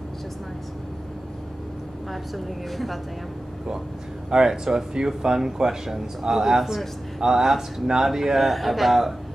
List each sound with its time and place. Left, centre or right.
2.3 s speech: centre
4.3 s speech: centre